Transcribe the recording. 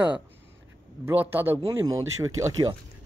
brotado algum limão. Deixa eu ver aqui, aqui, ó.